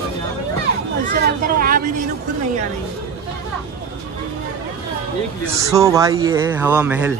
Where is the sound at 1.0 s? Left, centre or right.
Right.